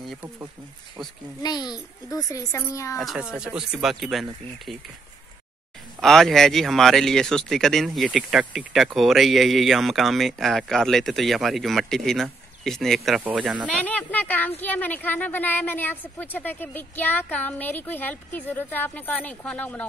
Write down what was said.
ये फुफ्फो की, उसकी? नहीं, दूसरी समिया। अच्छा, उसकी बाकी बहनों की, ठीक है। आज है जी हमारे लिए सुस्ती का दिन। ये टिक टक टिक टक हो रही है। ये हम काम में कर लेते तो ये हमारी जो मट्टी थी ना, इसने एक तरफ हो जाना था। मैंने अपना काम किया, मैंने खाना बनाया। मैंने आपसे पूछा था कि भाई क्या काम, मेरी कोई हेल्प की जरूरत है? आपने कहा नहीं, खाना बनाओ।